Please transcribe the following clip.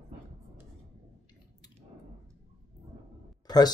Press